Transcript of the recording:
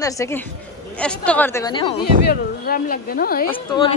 रहेछ कि यस्तो गरिदिएको नि हौ। बिहेभियरहरू राम्रो लाग्दैन है। कस्तो।